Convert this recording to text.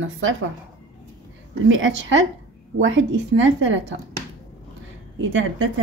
الصفر. المئات شحال؟ 1 2 3. إذا عندنا.